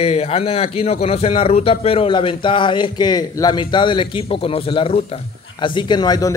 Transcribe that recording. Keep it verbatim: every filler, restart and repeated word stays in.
Andan aquí, no conocen la ruta, pero la ventaja es que la mitad del equipo conoce la ruta. Así que no hay donde.